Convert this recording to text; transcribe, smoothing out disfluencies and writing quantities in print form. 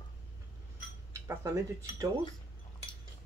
Parce qu'on met des Cheetos.